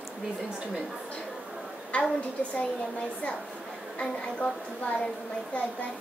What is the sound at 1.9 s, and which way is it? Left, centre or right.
Speech, left.